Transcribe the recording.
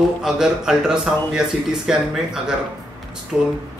तो अगर अल्ट्रासाउंड या सीटी स्कैन में अगर स्टोन